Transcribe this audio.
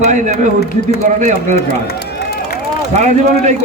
নেমে হুজ্জুতি করাটাই আপনার কাজ, সারা জীবন এটাই।